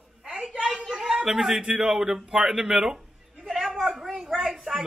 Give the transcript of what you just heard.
AJ, you can have Let me see Tito with the part in the middle. You can have more green grapes.